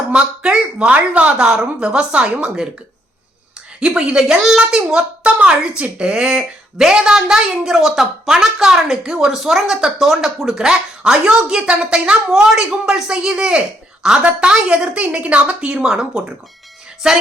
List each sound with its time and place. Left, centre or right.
0.1 s speech: centre
3.8 s speech: centre